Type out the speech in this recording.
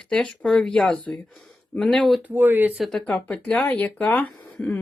Теж пров'язую. У мене утворюється така петля, яка